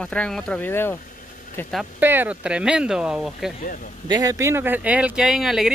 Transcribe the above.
Mostrar en otro video que está pero tremendo, vos. Que de ese pino que es el que hay en Alegría.